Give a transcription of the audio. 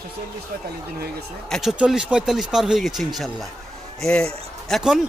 140-45 দিন হয়ে গেছে। 140-45 পার হয়ে গেছে ইনশাল্লাহ। এখন।